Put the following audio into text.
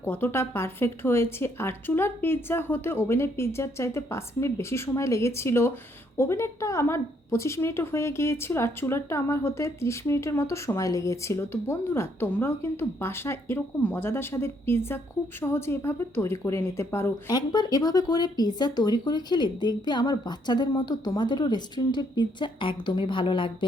কতটা পারফেক্ট হয়েছে। আর চুলার পিৎজা হতে ওভেনের পিৎজার চাইতে 5 মিনিট বেশি সময় লেগেছিল। ওভেনেরটা আমার 25 মিনিটে হয়ে গিয়েছিল আর চুলারটা আমার হতে 30 মিনিটের মতো সময় লেগেছিল। তো বন্ধুরা, তোমরাও কিন্তু বাসায় এরকম মজাদার স্বাদের পিৎজা খুব সহজে এভাবে তৈরি করে নিতে পারো। একবার এভাবে করে পিৎজা তৈরি করে খেলে দেখবে আমার বাচ্চাদের মতো তোমাদেরও রেস্টুরেন্টের পিৎজা একদমই ভালো লাগবে।